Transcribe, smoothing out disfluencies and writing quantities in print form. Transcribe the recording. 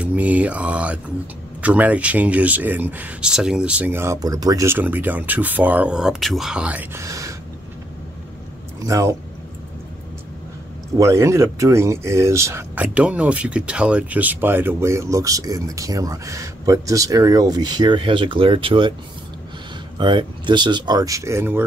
Me dramatic changes in setting this thing up, or the bridge is going to be down too far or up too high. Now, what I ended up doing is, I don't know if you could tell it just by the way it looks in the camera, but this area over here has a glare to it. All right, this is arched inward.